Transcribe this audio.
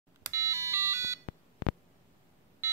(no speech)